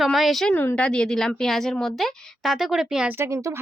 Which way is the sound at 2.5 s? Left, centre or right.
Centre.